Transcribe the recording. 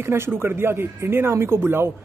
लिखना शुरू कर दिया कि इंडियन आर्मी को बुलाओ।